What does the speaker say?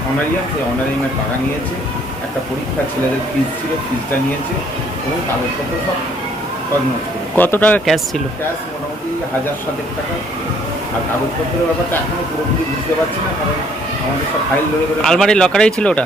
Honorarium, সেই অনারিয়ামের টাকা নিয়েছে, একটা পরীক্ষা ছেলেদের ফিস ছিল, ফিসটা নিয়েছে এবং কাগজপত্র সব তছনছ করেছে। কত টাকা ক্যাশ ছিল? ক্যাশ মোটামুটি 7,000 টাকা। আর কাগজপত্রের ব্যাপারটা এখনও পুরোপুরি বুঝতে পারছি না, কারণ আমাদের সব ফাইল ধরে ধরে। আলমারির লকারেই ছিল ওটা?